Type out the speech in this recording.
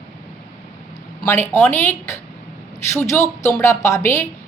মানে অনেক সুযোগ তোমরা পাবে।